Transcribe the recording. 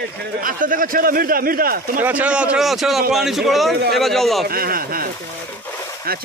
আস্তে দেখো, ছেড়ে দাও মির্জা, মির্জা। এবার ছেড়ে দাও, ছেড়ে দাও, ছেড়ে দাও, কোড়া নিচু করে দাও, এবার জল দাও। হ্যাঁ হ্যাঁ হ্যাঁ।